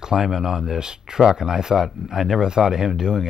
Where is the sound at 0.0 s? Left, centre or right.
Right.